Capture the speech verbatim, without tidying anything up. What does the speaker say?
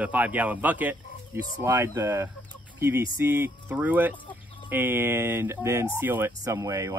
The five gallon bucket, you slide the P V C through it and then seal it some way.